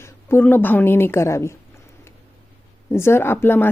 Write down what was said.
पूर्ण भावनेने करावी. जर आपला.